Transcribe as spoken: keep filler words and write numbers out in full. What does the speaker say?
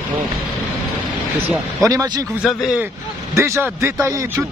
On imagine que vous avez déjà détaillé toutes.